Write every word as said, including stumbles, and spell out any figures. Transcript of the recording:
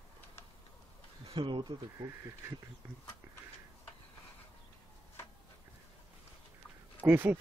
Вот это когти. Кунг-фу.